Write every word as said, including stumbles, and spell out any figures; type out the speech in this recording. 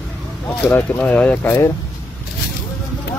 Vamos a esperar que no se vaya a caer.